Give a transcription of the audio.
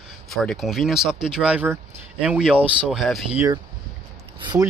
for the convenience of the driver. And we also have here fully